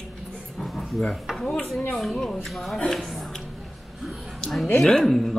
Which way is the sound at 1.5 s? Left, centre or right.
Centre.